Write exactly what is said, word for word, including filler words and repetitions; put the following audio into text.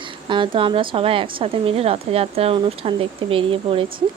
তো আমরা সবাই একসাথে মিলে রথযাত্রার অনুষ্ঠান দেখতে বেরিয়ে পড়েছি।